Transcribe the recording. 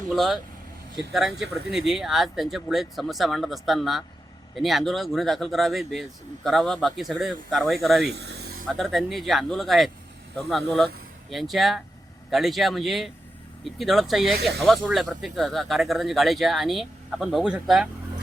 मुलं शेतकऱ्यांचे प्रतिनिधी आज त्यांच्या पुढे समस्या मांडत असताना त्यांनी आंदोलनात गुन्हे दाखल करावे, करावा, बाकी सगळे कारवाई करावी. मात्र त्यांनी जे आंदोलक आहेत, तरुण आंदोलक, यांच्या गाडीच्या म्हणजे इतकी दडपशाही आहे की हवा सोडल्या प्रत्येक कार्यकर्त्यांच्या गाडीच्या. आणि आपण बघू शकता.